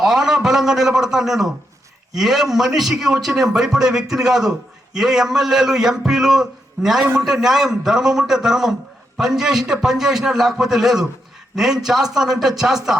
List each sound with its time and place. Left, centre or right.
0.0 s a man's voice: centre